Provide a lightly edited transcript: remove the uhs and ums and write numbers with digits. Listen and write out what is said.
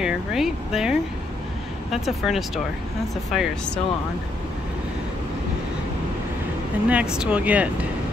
Right there, that's a furnace door. That's the fire is still on. And next we'll get